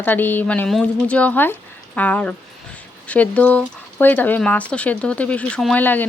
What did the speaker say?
তাড়াতাড়ি মানে মুচমুচেও হয় আর সেদ্ধ হয়ে যাবে। মাছ তো সেদ্ধ হতে বেশি সময় লাগে।